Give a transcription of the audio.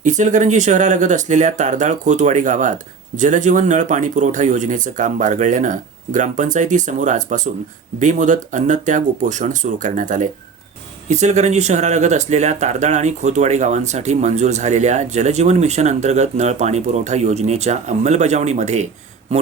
इचलकरंजी शहरालगत असलेल्या तारदाळ खोतवाडी गावात जलजीवन नळ पाणी पुरवठा योजनेचं काम बारगळल्यानं ग्रामपंचायतीसमोर आजपासून बेमुदत अन्नत्याग उपोषण सुरू करण्यात आले. इचलकरंजी शहरालगत असलेल्या तारदाळ आणि खोतवाडी गावांसाठी मंजूर झालेल्या जलजीवन मिशन अंतर्गत नळ पाणी पुरवठा योजनेच्या अंमलबजावणीमध्ये.